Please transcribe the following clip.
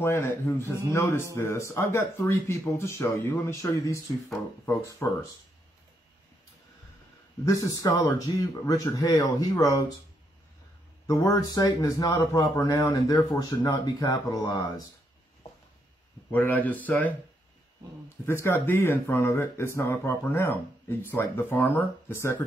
Planet who has noticed this. I've got three people to show you. Let me show you these two folks first. This is scholar G. Richard Hale. He wrote, "The word Satan is not a proper noun and therefore should not be capitalized." What did I just say? If it's got the in front of it, it's not a proper noun. It's like the farmer, the secretary.